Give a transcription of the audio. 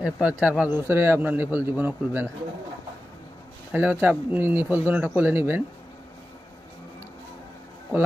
এরপর 4-5 বছরে আপনার নিপল জীবনও খুলবে না। তাহলে হচ্ছে আপনি নিপল দুটোটা খুলে নেবেন। খোলার।